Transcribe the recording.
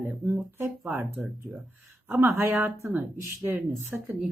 Umut hep vardır diyor. Ama hayatını, işlerini sakın